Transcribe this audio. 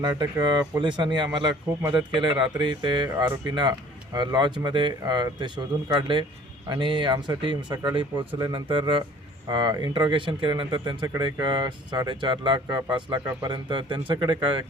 कर्नाटक पोलिसांनी आम्हाला खूप मदत केली. रात्री ते आरोपींना लॉजमध्ये ते शोधून काढले आणि आमचं टीम सकाळी पोहोचल्यानंतर इंट्रोगेशन केल्यानंतर त्यांच्याकडे एक 4.5 लाख, 5 लाखापर्यंत त्यांच्याकडे काय.